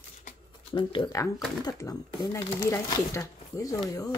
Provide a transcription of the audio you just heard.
Lần trước ăn cũng thích lắm. Bên này cái gì đây? Thịt à? Úi rồi ôi.